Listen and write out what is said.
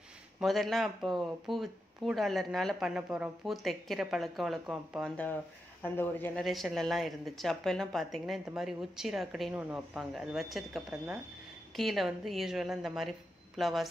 முதல்லாம் அப்போது பூ டாலர்னால பண்ண போகிறோம், பூ தைக்கிற பழக்க வழக்கம் அப்போ அந்த அந்த ஒரு ஜெனரேஷன்லலாம் இருந்துச்சு. அப்போல்லாம் பார்த்தீங்கன்னா இந்த மாதிரி உச்சி ராக்கடின்னு ஒன்று வைப்பாங்க. அது வச்சதுக்கப்புறம் தான் கீழே வந்து யூஸ்வலாக இந்த மாதிரி ஃப்ளவர்ஸ்.